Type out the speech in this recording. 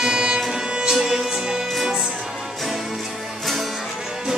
(no speech)